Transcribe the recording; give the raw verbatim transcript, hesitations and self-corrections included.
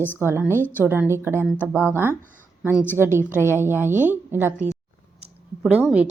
చేసుకోవాలండి. చూడండి, ఇక్కడ ఎంత బాగా మంచిగా డీప్ ఫ్రై అయ్యాయి. ఇలా తీ ఇప్పుడు వీటి.